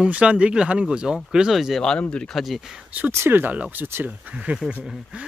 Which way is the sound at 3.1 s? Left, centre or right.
Right.